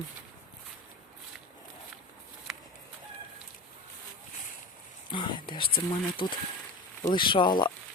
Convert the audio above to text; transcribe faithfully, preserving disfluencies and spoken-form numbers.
Ой, де ж це в мене тут лишала?